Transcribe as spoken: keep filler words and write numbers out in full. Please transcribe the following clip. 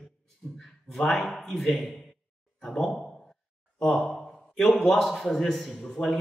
Vai e vem, tá bom? Ó, eu gosto de fazer assim, eu vou alinhar.